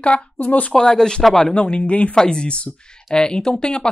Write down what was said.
Os meus colegas de trabalho. Não, ninguém faz isso. Então tenha